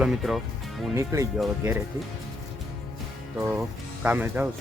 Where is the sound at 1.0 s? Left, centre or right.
Centre.